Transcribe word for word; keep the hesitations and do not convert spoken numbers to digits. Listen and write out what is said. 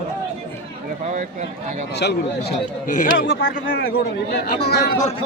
বিশাল গরু, বিশাল।